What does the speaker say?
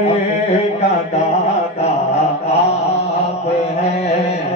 का दाता आप हैं।